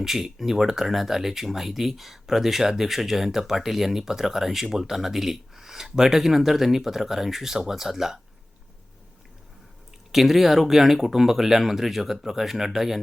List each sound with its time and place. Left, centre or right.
0.0 s speech: centre
10.1 s speech: centre